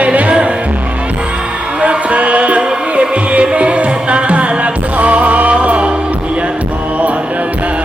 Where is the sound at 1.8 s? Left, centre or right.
Right.